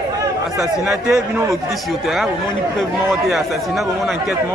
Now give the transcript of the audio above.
Assassinat te, bino bokiti sur terrain, bomoni preuve moko te ya assassinat, bomoni enquête.